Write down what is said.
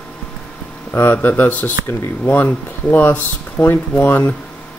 That's just going to be 1 plus 0.1.